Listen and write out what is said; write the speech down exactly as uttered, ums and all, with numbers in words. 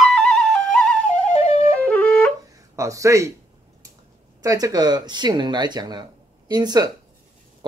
啊，所以在这个性能来讲呢，音色。